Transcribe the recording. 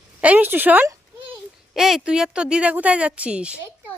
এই মিষ্টু শোন, এই তুই আর তোর দিদা কোথায় যাচ্ছিস?